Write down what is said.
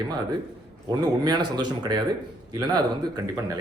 அது ஒன்று உண்மையான சந்தோஷம் கிடையாது, இல்லைன்னா அது வந்து கண்டிப்பாக நிலை.